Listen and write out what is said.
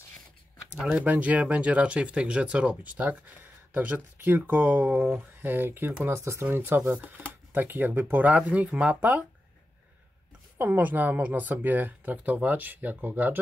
Ale będzie raczej w tej grze co robić, tak? Także kilkunastostronicowy taki jakby poradnik, mapa. No, można sobie traktować jako gadżet.